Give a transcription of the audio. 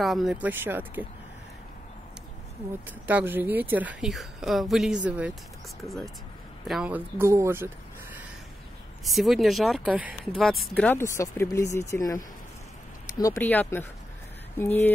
Панорамной площадке. Вот также ветер их вылизывает, так сказать. Прям вот гложет. Сегодня жарко, 20 градусов приблизительно, но приятных. Не